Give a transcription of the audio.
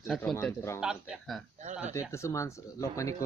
प्रमाण होत आहे. तर ते तसं माणसं लोकांनी.